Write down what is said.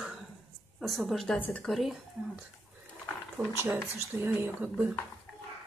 Освобождать от коры. Вот. Получается, что я ее как бы.